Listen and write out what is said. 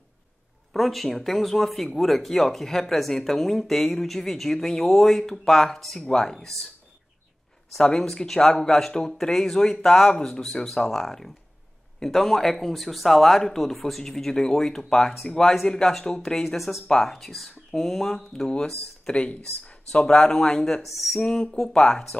Prontinho, temos uma figura aqui, ó, que representa um inteiro dividido em 8 partes iguais. Sabemos que Tiago gastou 3/8 do seu salário. Então, é como se o salário todo fosse dividido em 8 partes iguais e ele gastou 3 dessas partes. 1, 2, 3. Sobraram ainda 5 partes.